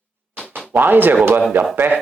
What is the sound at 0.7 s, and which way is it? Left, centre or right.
Speech, right.